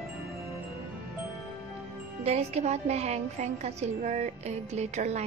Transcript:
Then इसके बाद मैं हैंग फैंग का silver glitter.